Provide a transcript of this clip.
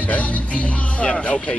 Okay. Yeah, okay.